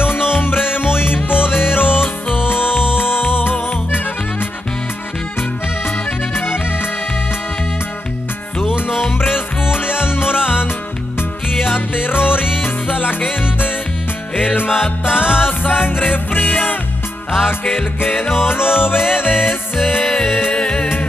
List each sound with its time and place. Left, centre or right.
0.0 s music: left
8.7 s music: left
18.0 s music: left
20.5 s music: left